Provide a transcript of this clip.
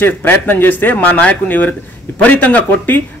ప్రయత్నం చేస్తే మా నాయకుడిని విపరీతంగా కొట్టి.